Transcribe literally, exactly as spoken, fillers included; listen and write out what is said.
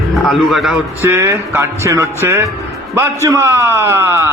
আলু কাটা হচ্ছে, কাটছেন হচ্ছে বাচ্চুমা।